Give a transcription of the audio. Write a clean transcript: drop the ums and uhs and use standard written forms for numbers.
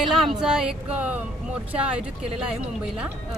आमचा एक मोर्चा आयोजित केलेला आहे मुंबईला.